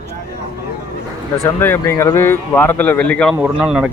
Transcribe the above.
இந்த சந்தை அப்படிங்கிறது வாரத்தில் வெள்ளிக்கிழமை ஒரு நாள் நடக்கும்.